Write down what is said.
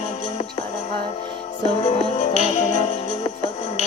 I didn't try to hide. So I thought that I was really fucking.